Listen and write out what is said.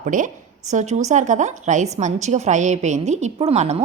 అప్పుడే. సో చూసారు కదా, రైస్ మంచిగా ఫ్రై అయిపోయింది. ఇప్పుడు మనము